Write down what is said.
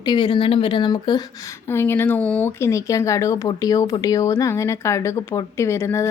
പൊട്ടി വരുന്നിടം വരെ നമുക്ക് ഇങ്ങനെ നോക്കി നിൽക്കാം, കടുക് പൊട്ടിയോ പൊട്ടിയോ എന്ന്. അങ്ങനെ കടുക് പൊട്ടി വരുന്നത്.